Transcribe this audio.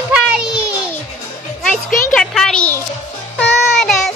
Party! My screen cap party! Oh,